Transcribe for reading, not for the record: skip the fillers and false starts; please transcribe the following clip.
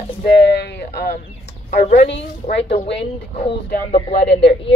They are running, right? The wind cools down the blood in their ears.